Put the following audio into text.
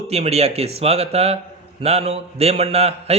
ಮೀಡಿಯಾಕ್ಕೆ ಸ್ವಾಗತ. ನಾನು ದೇಮಣ್ಣ.